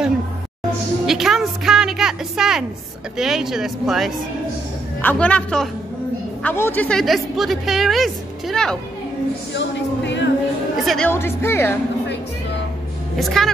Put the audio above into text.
You can kind of get the sense of the age of this place. I'm going to have to... How old do you think this bloody pier is? Do you know? It's the oldest pier. Is it the oldest pier? I think so. It's kind of